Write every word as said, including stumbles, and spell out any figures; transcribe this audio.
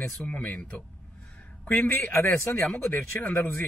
Nessun momento. Quindi adesso andiamo a goderci l'Andalusia.